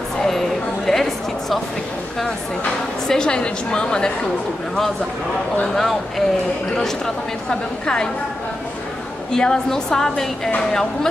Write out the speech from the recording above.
Mulheres que sofrem com câncer, seja ele de mama, né, porque o Outubro é Rosa, ou não, durante o tratamento o cabelo cai. E elas não sabem, algumas